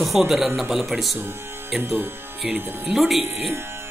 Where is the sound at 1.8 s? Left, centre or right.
Right.